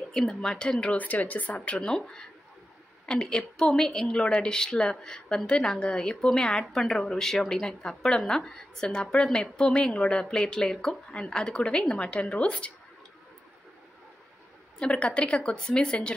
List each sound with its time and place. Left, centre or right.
0.1 s speech: centre; by 1.6 s left
1.6 s a woman's voice: centre
14.8 s a woman's voice: centre